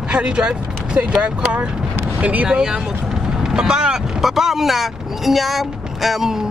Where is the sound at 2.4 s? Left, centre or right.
Centre.